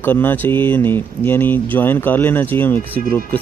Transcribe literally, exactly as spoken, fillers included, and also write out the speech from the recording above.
करना चाहिए या नहीं, यानी ज्वाइन कर लेना चाहिए हमें किसी ग्रुप के।